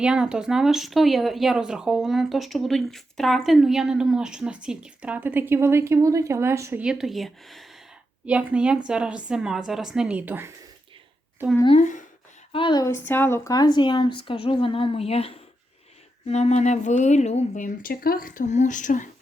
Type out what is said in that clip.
Я на то знала, що я розраховувала на те, що будуть втрати, але я не думала, що настільки втрати такі великі будуть, але що є, то є. Як не як, зараз зима, зараз не літо. Тому, але ось ця алоказія, я вам скажу, вона в мене в любимчиках, тому що.